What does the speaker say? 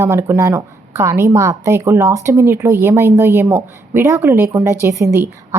అనుకున్నాను. కానీ మా అత్తయ్యకు లాస్ట్ మినిట్లో ఏమైందో ఏమో, విడాకులు లేకుండా చేసింది.